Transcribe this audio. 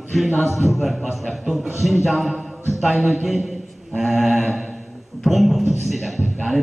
China's Tuberpas دەپتۇ. شىنجاڭ خىتاينىڭكى بومبا قۇتىسى دەپ. يەنى.